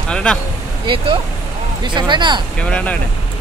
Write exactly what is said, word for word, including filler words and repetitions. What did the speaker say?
আরে না, এই তো বিশ্বাস হয় না, ক্যামেরা না এটা।